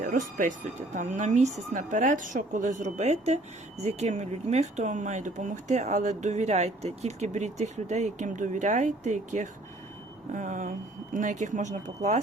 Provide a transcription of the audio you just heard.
Розписуйте там на місяць наперед, що коли зробити, з якими людьми, хто вам має допомогти, але довіряйте, тільки беріть тих людей, яким довіряєте, на яких можна покласти.